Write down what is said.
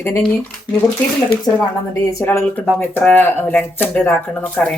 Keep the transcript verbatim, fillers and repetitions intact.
ഇതിന്റെ ഇനി നിവൃത്തിയിട്ടുള്ള പിക്ചർ കാണണമെന്നുണ്ടെങ്കിൽ ചില ആളുകൾക്ക് ഉണ്ടാവും എത്ര ലെങ്ത് ഉണ്ട് ഇതാക്കണമെന്നൊക്കെ അറിയാം.